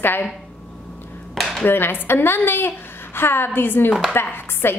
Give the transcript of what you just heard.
Guy, really nice. And then they have these new backs that